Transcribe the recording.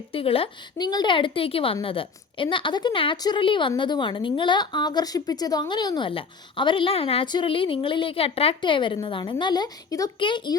വ്യക്തികൾ നിങ്ങളുടെ അടുത്തേക്ക് വന്നത്. എന്നാൽ അതൊക്കെ നാച്ചുറലി വന്നതുമാണ്, നിങ്ങൾ ആകർഷിപ്പിച്ചതോ അങ്ങനെയൊന്നുമല്ല. അവരെല്ലാം നാച്ചുറലി നിങ്ങളിലേക്ക് അട്രാക്റ്റ് ആയി വരുന്നതാണ്. എന്നാൽ ഇതൊക്കെ ഈ